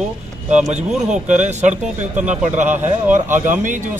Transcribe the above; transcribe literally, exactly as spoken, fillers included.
मजबूर होकर सड़कों पे उतरना पड़ रहा है और आगामी जो।